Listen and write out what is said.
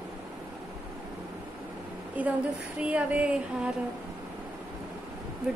இதை வந்து ஃப்ரீயாகவே ஹேர்.